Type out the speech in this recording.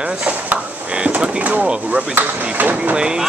Mass. And Chucky Noah, who represents the Bogey Lane.